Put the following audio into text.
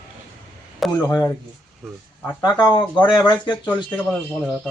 মূল্য হয় আর কি। আর টাকা গড়ে অ্যাভারেজকে 40 থেকে 50 হাজার টাকা।